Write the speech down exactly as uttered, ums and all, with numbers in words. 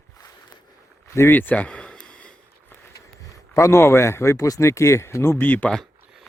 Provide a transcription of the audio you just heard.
Дивіться. Панове випускники НУБІПа.